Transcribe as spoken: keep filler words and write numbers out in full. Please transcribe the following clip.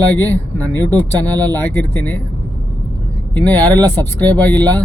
ಆಗಿ ನಾನು ಯೂಟ್ಯೂಬ್ ಚಾನಲಲ್ಲಿ ಹಾಕಿರ್ತೀನಿ. ಇನ್ನು ಯಾರೆಲ್ಲ ಸಬ್ಸ್ಕ್ರೈಬ್ ಆಗಿಲ್ಲ.